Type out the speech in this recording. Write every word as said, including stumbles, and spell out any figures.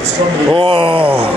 Oh.